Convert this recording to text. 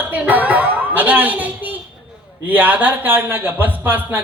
ಬರ್ತೀವಿ ನಾವು. ಅದ. ನಿನಗೇನೈತಿ? ಈ ಆಧಾರ್ ಕಾರ್ಡ್ನಾಗ, ಬಸ್ ಪಾಸ್ನಾಗ.